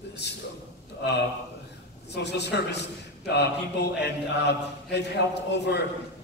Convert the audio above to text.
Social service people, and have helped over